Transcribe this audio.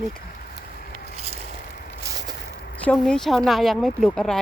นี่ค่ะ ช่วงนี้ชาวนายังไม่ปลูกอะไร